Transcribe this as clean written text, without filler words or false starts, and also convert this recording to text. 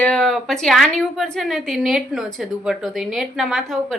પછી આની ઉપર છે ને તે નેટનો છે દુપટ્ટો, તો એ નેટના માથા ઉપર.